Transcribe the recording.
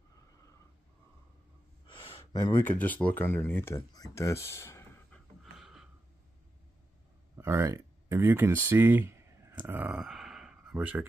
Maybe we could just look underneath it like this. All right, if you can see, I wish I could.